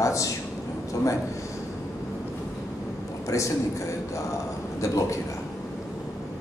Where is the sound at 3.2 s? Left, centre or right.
Left.